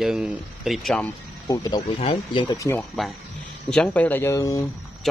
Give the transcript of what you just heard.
យើងរៀបចំពូជកណ្ដូបរួចហើយយើងទៅភ្ញាស់បាទអញ្ចឹងពេលដែលយើង